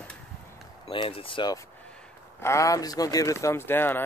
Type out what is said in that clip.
Lands itself. I'm just gonna give it a thumbs down.